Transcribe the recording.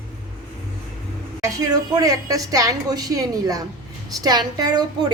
গ্যাসের ওপরে একটা স্ট্যান্ড বসিয়ে নিলাম। স্ট্যান্ডটার ওপরে।